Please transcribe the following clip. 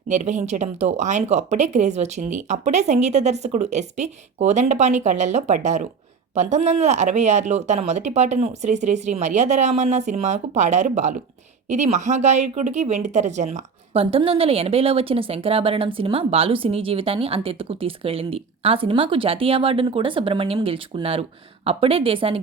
నిర్వహించడంతో ఆయనకు అప్పుడే క్రేజ్ వచ్చింది. అప్పుడే సంగీత దర్శకుడు ఎస్పి కోదండపాణి కళ్లల్లో పడ్డారు. 1966లో తన మొదటి పాటను శ్రీ శ్రీ శ్రీ మర్యాద రామన్న సినిమాకు పాడారు బాలు. ఇది మహాగాయకుడికి వెండితెర జన్మ. 1980లో వచ్చిన శంకరాభరణం సినిమా బాలు సినీ జీవితాన్ని అంతెత్తుకు తీసుకెళ్లింది. ఆ సినిమాకు జాతీయ అవార్డును కూడా సుబ్రహ్మణ్యం గెలుచుకున్నారు. అప్పుడే దేశాన్ని.